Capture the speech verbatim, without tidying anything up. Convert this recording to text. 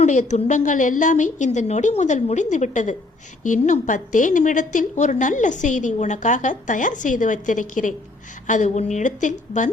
உன்னுடைய துன்பங்கள் எல்லாமே இந்த நொடி முதல் முடிந்துவிட்டது. இன்னும் பத்தே நிமிடத்தில் ஒரு நல்ல செய்தி உனக்காக தயார் செய்து வைத்திருக்கிறேன். அது உன்னிடத்தில் வந்து.